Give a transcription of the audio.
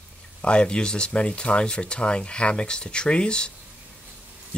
I have used this many times for tying hammocks to trees.